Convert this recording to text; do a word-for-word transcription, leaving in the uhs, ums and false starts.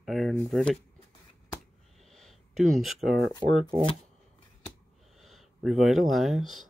Iron Verdict, Doomskar Oracle, Revitalize.